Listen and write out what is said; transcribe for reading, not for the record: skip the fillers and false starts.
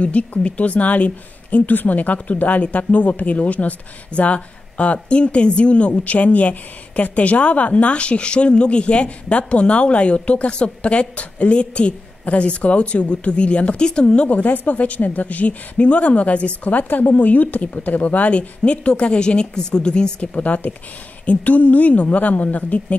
Ljudi, ki bi to znali, in tu smo nekako tudi dali tako novo priložnost za intenzivno učenje, ker težava naših šol mnogih je, da ponavljajo to, kar so pred leti raziskovalci ugotovili, ampak tisto mnogokdaj sploh več ne drži. Mi moramo raziskovati, kar bomo jutri potrebovali, ne to, kar je že nek zgodovinski podatek. In tu nujno moramo narediti.